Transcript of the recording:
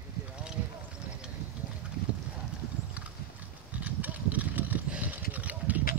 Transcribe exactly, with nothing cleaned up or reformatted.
We get all that money in one. So this month is still right.